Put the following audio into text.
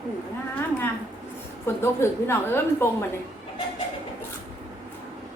งามงาม ฝนตกถึงพี่น้องเออมันปงมันเลย